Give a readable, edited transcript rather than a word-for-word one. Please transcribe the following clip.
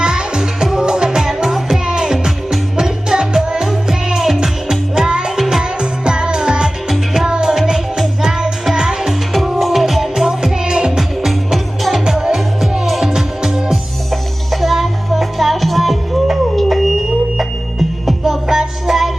Будемо в тренді, ми з тобою в тренді. Лайк, лайк, став лайк, золотенький зай, будемо в тренді, ми з тобою в тренді. Лайк, постав лайк, побач лайк.